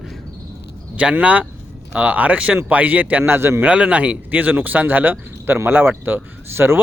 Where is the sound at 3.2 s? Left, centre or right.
Right.